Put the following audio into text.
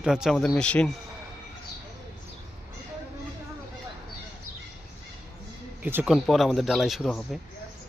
এটা হচ্ছে আমাদের মেশিন। কিছুক্ষণ পর আমাদের ঢালাই শুরু হবে।